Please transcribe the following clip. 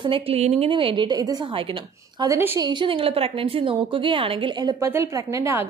ക്ലീനിങ്ങിന് വേണ്ടിയിട്ട് ഇത് സഹായിക്കുന്നു. അതിനുശേഷം നിങ്ങൾ പ്രഗ്നൻസി നോക്കുകയാണെങ്കിൽ എളുപ്പത്തിൽ പ്രഗ്നൻ്റ് ആകാൻ.